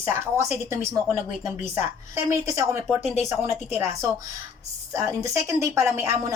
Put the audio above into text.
Ako kasi dito mismo ako nag-wait ng visa. Terminate kasi ako, may 14 days akong natitira. So, in the second day pa lang may amo na.